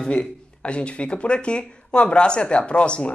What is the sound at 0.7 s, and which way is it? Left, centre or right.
Speech, left.